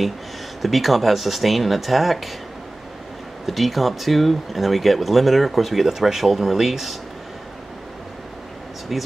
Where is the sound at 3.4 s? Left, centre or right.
Centre.